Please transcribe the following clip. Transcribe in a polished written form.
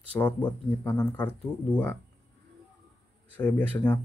Slot buat penyimpanan kartu 2. Saya biasanya